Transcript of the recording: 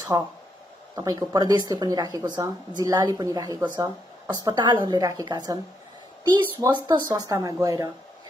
छ, तपाईको प्रदेशले पनि राखेको छ, जिल्लाले पनि राखेको छ, अस्पतालहरूले राखेका छन्। ती स्वास्थ्य संस्थामा गएर।